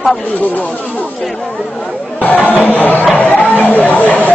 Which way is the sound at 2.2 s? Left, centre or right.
Left.